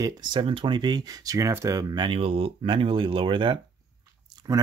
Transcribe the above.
hit 720p, so you're gonna have to manually lower that.